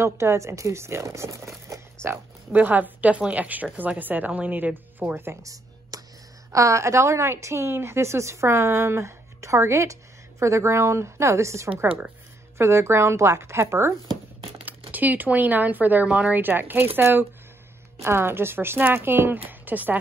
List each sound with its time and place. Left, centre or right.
0.0 s a woman's voice: right
2.5 s speech: right
5.4 s a sound: right
6.5 s a woman's voice: right
14.6 s speech: right